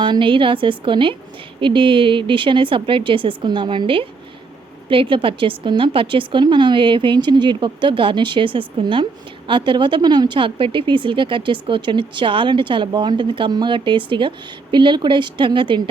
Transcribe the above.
నెయ్యి రాసేసుకొని ఈ డిష్ అనేది సపరేట్ చేసేసుకుందామండి. ప్లేట్లో పరిచేసుకుందాం. పరిచేసుకొని మనం వేయించిన జీడిపప్పుతో గార్నిష్ చేసేసుకుందాం. ఆ తర్వాత మనం చాకు పెట్టి పీసులుగా కట్ చేసుకోవచ్చు అండి. చాలా అంటే చాలా బాగుంటుంది, కమ్మగా టేస్టీగా, పిల్లలు కూడా ఇష్టంగా తింటారు.